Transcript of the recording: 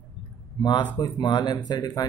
मास को small M से define.